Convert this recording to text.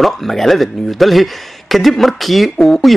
Magaalada New Delhi kadib markii uu u.